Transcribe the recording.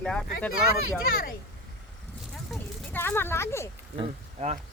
એટલે આ તો આમાં લાગે. હા.